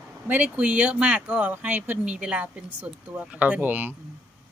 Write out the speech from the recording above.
ไม่ได้คุยเยอะมากก็ให้เพื่อนมีเวลาเป็นส่วนตัวของ ครับ เพื่อน ผม อืม